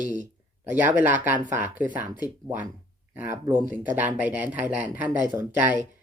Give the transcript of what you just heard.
ระยะเวลาการฝากคือ 30 วันนะครับ รวมถึงกระดาน Binance Thailand ท่านใดสนใจ